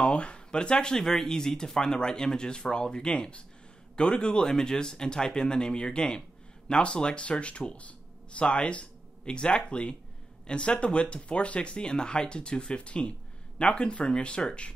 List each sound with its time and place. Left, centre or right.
0.0 s speech: left